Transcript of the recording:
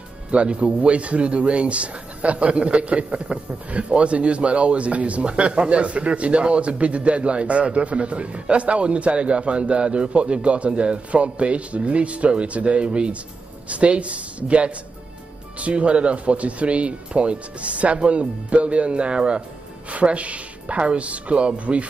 Glad you could wade through the rains. Make it. Once a newsman, always a newsman. You never want to beat the deadlines. Definitely. Let's start with New Telegraph, and the report they've got on their front page. The lead story today reads, States get 243.7 billion naira fresh Paris Club.